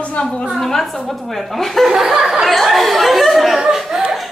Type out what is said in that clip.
Должна была заниматься вот в этом.